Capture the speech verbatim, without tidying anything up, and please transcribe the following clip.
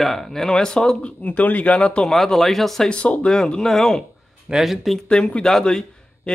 Né? Não é só então ligar na tomada lá e já sair soldando, não, né? A gente tem que ter um cuidado aí.